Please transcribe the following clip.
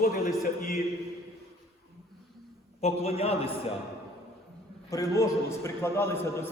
Сходилися і поклонялися, приложились, прикладалися до.